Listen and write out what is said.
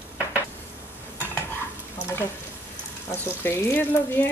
Vamos a sofreírlo bien.